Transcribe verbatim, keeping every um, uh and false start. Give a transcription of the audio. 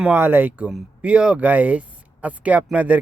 আলাইকুম প্রিয় গাইস, আজকে আপনাদের।